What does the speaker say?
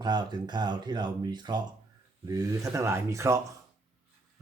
คราวถึงคราวที่เรามีเคราะห์ หรือท่านทั้งหลายมีเคราะห์